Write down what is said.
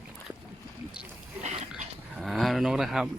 น้านกนะครับ